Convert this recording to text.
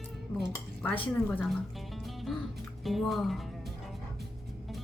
뭐 마시는 거잖아. 우와.